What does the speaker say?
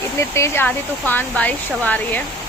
इतनी तेज़ आंधी तूफान बारिश सब आ रही है।